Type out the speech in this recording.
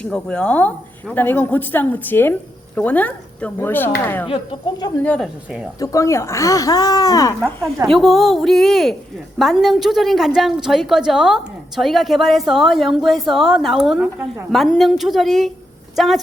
거고요. 그다음에 이건 고추장 무침. 요거는 또 무엇인가요? 이거 뚜껑 좀 열어주세요. 뚜껑이요. 아하. 우리 맛간장. 요거 우리 만능 초절임 간장 저희 거죠. 예. 저희가 개발해서 연구해서 나온 맛간장. 만능 초절이 장아찌.